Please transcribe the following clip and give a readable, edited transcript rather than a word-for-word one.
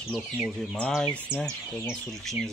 Se locomover mais, né? Tem algumas frutinhas.